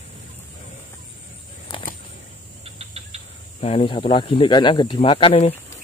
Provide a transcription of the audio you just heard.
Nah, ini satu lagi nih kayaknya nggak dimakan ini.